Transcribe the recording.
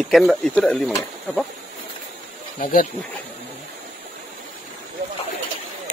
Ikan itu dak lima ya? Apa? Nugget.